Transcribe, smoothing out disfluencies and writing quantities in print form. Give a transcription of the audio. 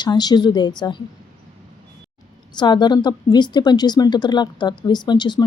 छान शिजू द्यायचं आहे. साधारणतः 20 ते 25 मिनटं तर लागतात. 20-25.